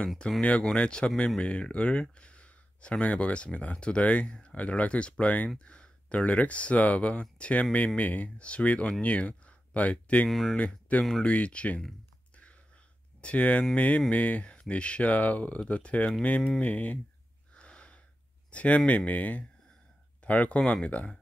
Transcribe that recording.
등려군의 첨밀밀을 설명해 보겠습니다. Today, I'd like to explain the lyrics of 甜蜜蜜 Sweet on You by Ding Liujun. 甜蜜蜜，你笑得甜蜜蜜。甜蜜蜜 달콤합니다.